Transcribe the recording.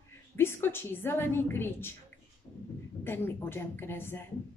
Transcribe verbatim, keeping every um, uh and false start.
Vyskočí zelený klíček. Ten mi odemkne zem.